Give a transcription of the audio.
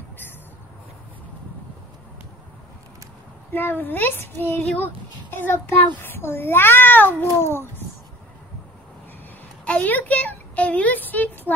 Now this video is about flowers. If you see